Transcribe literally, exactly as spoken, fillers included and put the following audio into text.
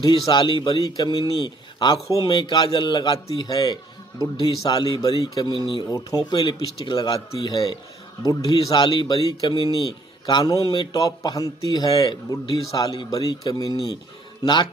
साली बड़ी कमीनी आंखों में काजल लगाती है। बुढ़ी साली बड़ी कमीनी ओठों पे लिपस्टिक लगाती है। बुढ़ी साली बड़ी कमीनी कानों में टॉप पहनती है। बुढ़ी साली बड़ी कमीनी नाक।